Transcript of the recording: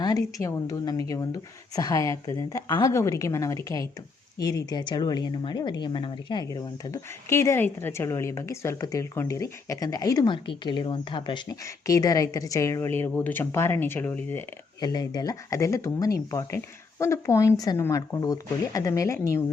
ರೀತಿಯ ಒಂದು ನಮಗೆ ಒಂದು ಸಹಾಯ ಆಗ್ತದೆ ಅಂತ ಆಗ ಅವರಿಗೆ ಮನವರಿಕೆ ಆಯಿತು. ಈ ರೀತಿಯ ಚಳುವಳಿಯನ್ನು ಮಾಡಿ ಅವರಿಗೆ ಮನವರಿಕೆ ಆಗಿರುವಂಥದ್ದು. ಕೇದಾರ್ ರೈತರ ಚಳುವಳಿಯ ಬಗ್ಗೆ ಸ್ವಲ್ಪ ತಿಳ್ಕೊಂಡಿರಿ, ಯಾಕಂದರೆ 5 ಮಾರ್ಕಿಗೆ ಕೇಳಿರುವಂತಹ ಪ್ರಶ್ನೆ. ಕೇದಾರ್ ರೈತರ ಚಳುವಳಿ ಇರ್ಬೋದು, ಚಂಪಾರಣ್ಯ ಚಳುವಳಿ ಎಲ್ಲ ಇದೆಯಲ್ಲ, ಅದೆಲ್ಲ ತುಂಬಾ ಇಂಪಾರ್ಟೆಂಟ್. ಒಂದು ಪಾಯಿಂಟ್ಸನ್ನು ಮಾಡ್ಕೊಂಡು ಓದ್ಕೊಳ್ಳಿ. ಅದ ಮೇಲೆ ನೀವು.